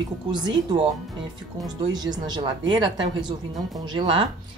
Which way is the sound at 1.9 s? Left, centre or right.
Centre.